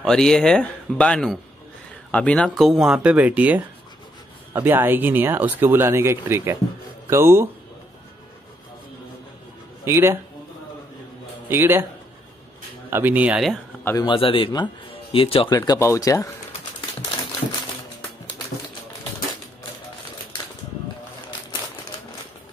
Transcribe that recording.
और ये है बानू। अभी ना कऊ वहाँ पे बैठी है, अभी आएगी नहीं है, उसके बुलाने का एक ट्रिक है। कऊ इकडे इकडे, अभी नहीं आ रहा, अभी मजा देखना। ये चॉकलेट का पाउच है।